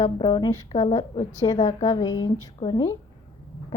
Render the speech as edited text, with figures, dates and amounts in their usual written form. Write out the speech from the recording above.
Brownish colour వచ్చేదాకా వేయించుకొని.